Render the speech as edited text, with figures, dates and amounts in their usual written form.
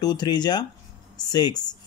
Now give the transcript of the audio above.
2 3 जा 6।